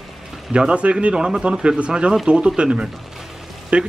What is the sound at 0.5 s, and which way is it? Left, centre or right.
Speech, right.